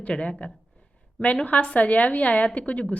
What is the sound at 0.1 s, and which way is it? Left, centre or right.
A woman's voice, left.